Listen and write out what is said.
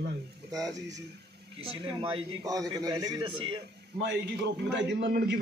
बताया जी किसी ने माई की कॉपी पहले भी दसी है। माई की कॉपी बताई थी, नन्नन की।